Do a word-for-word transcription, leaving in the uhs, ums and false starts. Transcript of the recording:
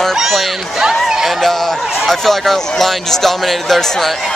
Aren't playing, and uh, I feel like our line just dominated theirs tonight.